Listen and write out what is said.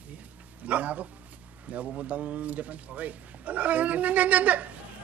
Hindi na ako. Hindi ako pupuntang Japan. Okay. Ano, hindi.